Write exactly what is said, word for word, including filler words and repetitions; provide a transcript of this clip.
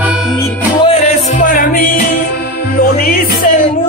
Ni tú eres para mí, lo dicen.